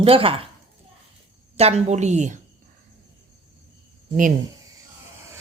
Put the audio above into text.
เด้อค่ะ จันทบุรี เน้น